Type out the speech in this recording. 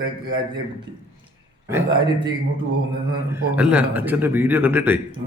കാര്യത്തെ പറ്റി, ആ കാര്യത്തെ ഇങ്ങോട്ട് പോകുന്നെന്ന്. അല്ല, അച്ഛന്റെ വീഡിയോ കണ്ടിട്ടേ.